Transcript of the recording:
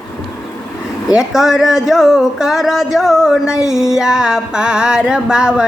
એ કરજો કરજો નૈયા પાર.